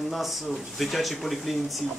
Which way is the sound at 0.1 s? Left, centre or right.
Centre.